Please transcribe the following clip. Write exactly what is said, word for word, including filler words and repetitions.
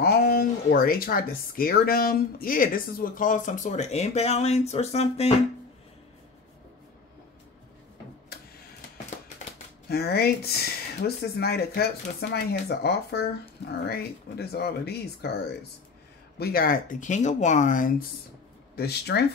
Wrong, or they tried to scare them. Yeah, this is what caused some sort of imbalance or something. All right. What's this Knight of Cups? But somebody has an offer. All right. What is all of these cards? We got the King of Wands, the Strength.